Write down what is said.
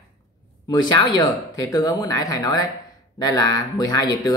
16 giờ thì tương ứng với nãy thầy nói đấy, đây là 12 giờ trưa.